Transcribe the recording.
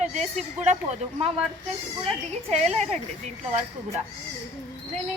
JCB కూడా పోదు. మా వర్కర్స్ కూడా దిగి చేయలేరండి దీంట్లో వర్క్ కూడా. నేను.